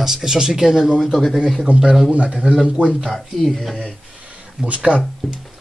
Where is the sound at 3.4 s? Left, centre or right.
Centre.